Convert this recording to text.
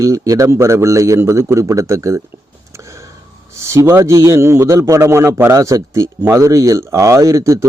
இடம்பெறவில்லை என்பது குறிப்பிடத்தக்கது. சிவாஜியின் முதல் படமான பராசக்தி மதுரையில் 1900.